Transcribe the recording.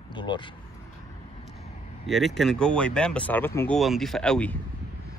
دولار. يا ريت كان جوه يبان، بس العربيات من جوه نظيفة قوي.